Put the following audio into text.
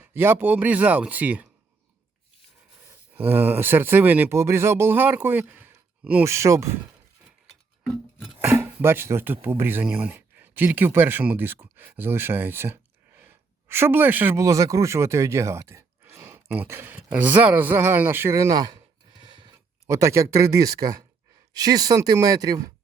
Я пообрізав ці серцевини, пообрізав болгаркою, ну, щоб, бачите, ось тут пообрізані вони. Тільки в першому диску залишаються. Щоб легше ж було закручувати і одягати. От. Зараз загальна ширина, отак як три диска, 6 см.